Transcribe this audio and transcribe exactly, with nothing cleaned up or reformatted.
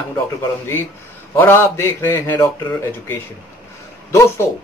हूं डॉक्टर परमजीत और आप देख रहे हैं डॉक्टर एजुकेशन। दोस्तों।